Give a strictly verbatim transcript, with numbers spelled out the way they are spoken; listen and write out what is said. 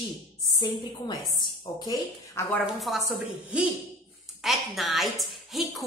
Sempre com S, ok? Agora vamos falar sobre he. At night, he.